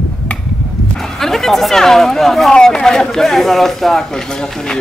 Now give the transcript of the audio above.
Guarda che ci siamo, no? No, ho sbagliato. Cioè, prima lo stacco, ho sbagliato io.